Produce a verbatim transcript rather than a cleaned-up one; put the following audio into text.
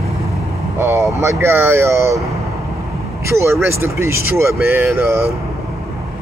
Uh, my guy, um, Troy, rest in peace, Troy, man. Uh,